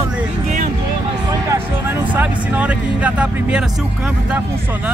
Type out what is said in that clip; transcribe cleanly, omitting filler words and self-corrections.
Ninguém andou, mas só encaixou, mas não sabe se na hora que engatar a primeira, se o câmbio tá funcionando.